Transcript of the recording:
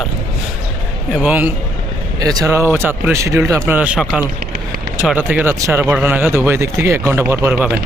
এবং এছাড়াও চাঁদপুরের শিডিউলটা আপনারা সকাল 6টা থেকে রাত 12:30 নাগাদ উভয় দিক থেকে 1 ঘন্টা পর পরে পাবেন।